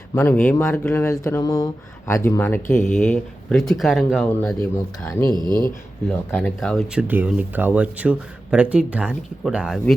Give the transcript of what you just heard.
మనం ఏ మార్గంలో వెళ్తున్నామో అది మనకి ప్రీతికరంగా ఉన్నదేమో కానీ లోకానికి కావచ్చు, దేవునికి కావచ్చు, ప్రతి దానికి కూడా.